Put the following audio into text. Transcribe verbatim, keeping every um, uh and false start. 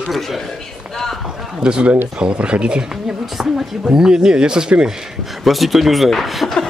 До свидания. Алло, проходите. Меня будете снимать либо... Нет, нет, я со спины. Вас никто не узнает.